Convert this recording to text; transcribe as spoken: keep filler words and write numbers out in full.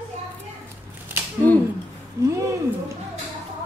Hmm. Hmm.